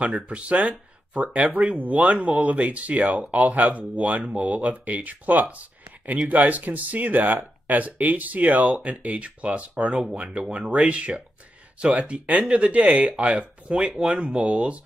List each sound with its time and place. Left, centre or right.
0.3 s speech: right; by 14.5 s centre
14.5 s speech: right